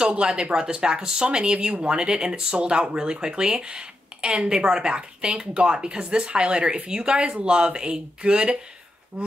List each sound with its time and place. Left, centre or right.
0.0 s speech: right